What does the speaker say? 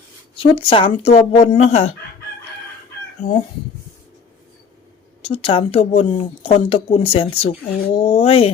ชุดสามตัวบนเนาะค่ะ เอา ชุดสามตัวบนคนตระกูลแสนสุข โอ้ย